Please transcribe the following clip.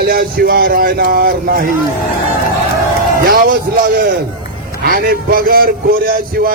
आल्याशिवाय राहणार नाही, यावंच लागल. आणि बगर कोऱ्याशिवाय.